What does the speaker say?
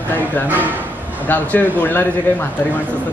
काही ग्रामीण गावचे बोलणारे जे काही म्हातारी माणसं असतात.